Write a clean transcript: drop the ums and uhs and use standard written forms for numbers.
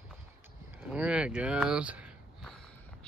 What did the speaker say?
Alright guys.